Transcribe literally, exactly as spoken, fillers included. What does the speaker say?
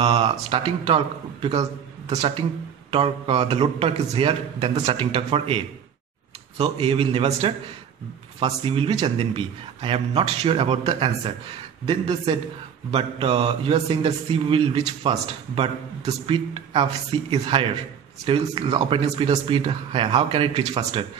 Starting torque, because the starting torque, uh, the load torque is higher than the starting torque for A. So A will never start. First C will reach and then B. I am not sure about the answer. Then they said, but uh, you are saying that C will reach first, but the speed of C is higher. Still, the operating speed of speed higher. How can it reach faster?